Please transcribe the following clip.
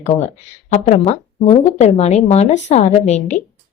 அப்புறமா முருகப்பெருமானை மனசார வேண்டி.